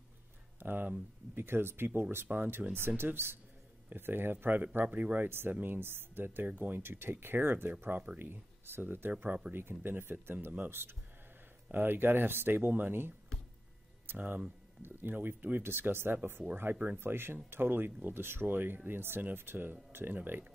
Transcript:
Because people respond to incentives. If they have private property rights, that means that they're going to take care of their property so that their property can benefit them the most. You got to have stable money. You know, we've discussed that before. Hyperinflation totally will destroy the incentive to innovate.